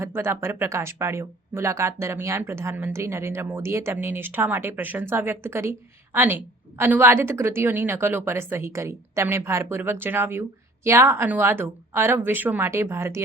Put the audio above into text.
મહત્વતા પર પ્રકાશ પાડ્યો. મુલાકાત દરમિયાન પ્રધાનમંત્રી નરેન્દ્ર મોદીએ તેમની નિષ્ઠા માટે પ્રશંસા વ્યક્ત કરી અને અનુવાદિત કૃતિઓની નકલો પર સહી કરી. તેમણે ભારપૂર્વક જણાવ્યું કે આ અનુવાદો અરબ વિશ્વ માટે ભારતીય.